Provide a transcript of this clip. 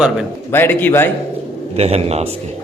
পারবেন। ভাই এটা কি ভাই? দেখেন না আজকে।